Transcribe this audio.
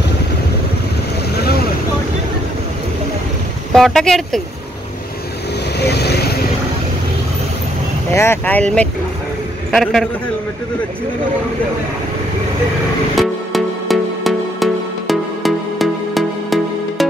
ഫോട്ടോക്കെ എടുത്ത്. ഹെൽമെറ്റ്.